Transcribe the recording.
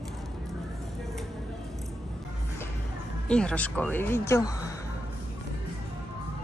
Іграшковий відділ.